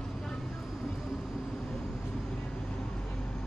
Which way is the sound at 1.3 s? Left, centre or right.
Centre.